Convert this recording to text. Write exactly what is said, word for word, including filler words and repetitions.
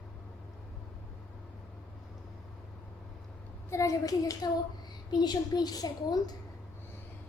Teraz właśnie zostało pięćdziesiąt pięć sekund.